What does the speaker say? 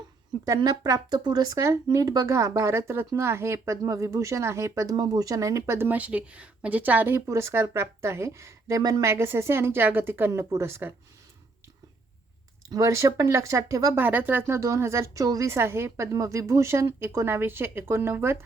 त्यांना प्राप्त पुरस्कार नीट बघा. भारतरत्न आहे, पद्मविभूषण आहे, पद्मभूषण आणि पद्मश्री, म्हणजे चारही पुरस्कार प्राप्त आहे. रेमन मॅगसेसे आणि जागतिक अन्न पुरस्कार. वर्ष पण लक्षात ठेवा. भारतरत्न 2024 आहे, पद्मविभूषण 1989.